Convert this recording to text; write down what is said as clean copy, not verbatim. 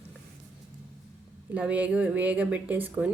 ఇలా వేగబెట్టేసుకొని.